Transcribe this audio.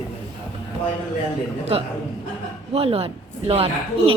ปล่อยมันแล่นเล่น ก็ พ่อหลอดหลอดอิหยัง